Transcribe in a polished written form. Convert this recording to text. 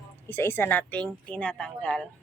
Isa-isa nating tinatanggal.